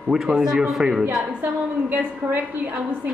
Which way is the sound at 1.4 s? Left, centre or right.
Right.